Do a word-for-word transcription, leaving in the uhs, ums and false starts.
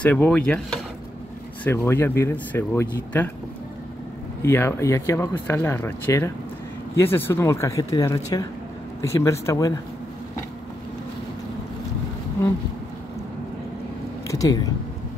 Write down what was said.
Cebolla, cebolla, miren, cebollita. Y, a, y aquí abajo está la arrachera. Y ese es un molcajete de arrachera. Dejen ver si está buena. Mm. ¿Qué te diré?